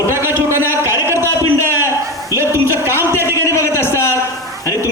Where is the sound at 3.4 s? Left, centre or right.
Left.